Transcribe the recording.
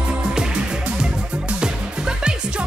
The bass drum.